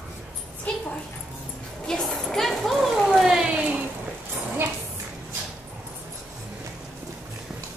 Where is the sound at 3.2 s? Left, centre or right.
Centre.